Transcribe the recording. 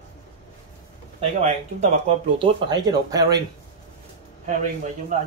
Đây các bạn, chúng ta bật qua Bluetooth và thấy chế độ pairing. Pairing và chúng ta.